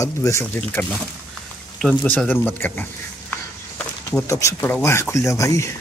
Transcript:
विसर्जन करना, तुरंत विसर्जन मत करना। वो तब से पड़ा हुआ है, खुल जा भाई।